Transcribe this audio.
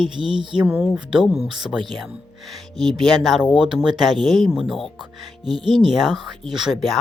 Ему в дому своем. И бе народ мытарей мног, и инех, иже.